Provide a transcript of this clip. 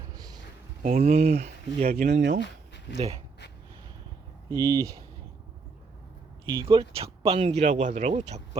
오늘 이야기는요, 네, 이걸 작반기라고 하더라고요.